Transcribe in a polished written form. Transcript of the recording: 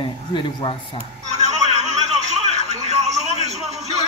Vous allez voir ça.